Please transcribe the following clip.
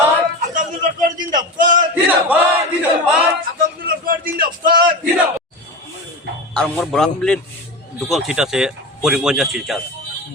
আফতাবউদ্দিন লস্কর জিন্দাবাদ, জিন্দাবাদ, জিন্দাবাদ। আফতাবউদ্দিন লস্কর জিন্দাবাদ। আর মোৰ বৰাক ভেলীত দুখন চিট আছে, কৰিমগঞ্জ আর শিলচর।